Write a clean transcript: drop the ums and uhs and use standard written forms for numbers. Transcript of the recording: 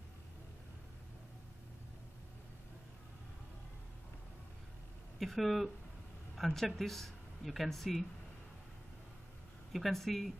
If you uncheck this, you can see